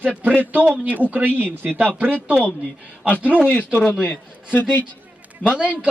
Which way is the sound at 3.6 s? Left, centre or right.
Left.